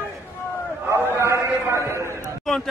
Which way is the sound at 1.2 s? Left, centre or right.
Right.